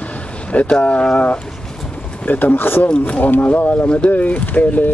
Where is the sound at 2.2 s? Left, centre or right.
Left.